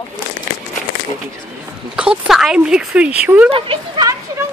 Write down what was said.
Kurzer Einblick für die Schule.